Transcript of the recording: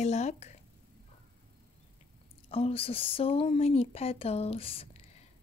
Lilac. Also so many petals.